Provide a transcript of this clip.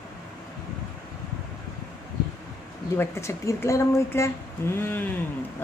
இப்படி வட்ட சட்டி இருக்குல்ல நம்ம வீட்டில்.